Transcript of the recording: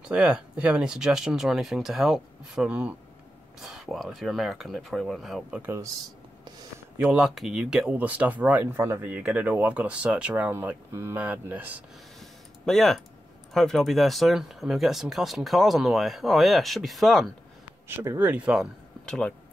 So yeah, if you have any suggestions or anything to help from, well, if you're American, it probably won't help because you're lucky, you get all the stuff right in front of you, you get it all. I've got to search around like madness. But yeah, hopefully I'll be there soon and we'll get some custom cars on the way. Oh yeah, should be fun. Should be really fun. Until I